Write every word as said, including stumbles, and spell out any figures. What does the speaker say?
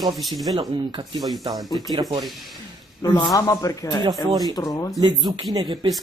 Trophy si rivela un cattivo aiutante. Tira fuori. Non la ama perché è uno Tira fuori stronzo. Le zucchine che pesca.